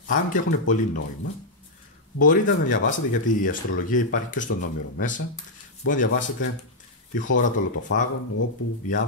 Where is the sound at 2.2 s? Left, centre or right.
Left.